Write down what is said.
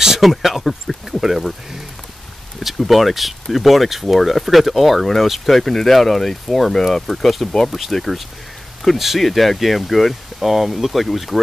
Somehow, whatever. It's Ebonics, Florida. I forgot the R when I was typing it out on a form for custom bumper stickers. Couldn't see it that damn good. It looked like it was gray.